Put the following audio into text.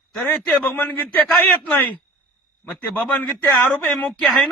तरी ते बबन गीते काय येत नाही? मग ते बबन गीते आरोपी मुख्य आहे.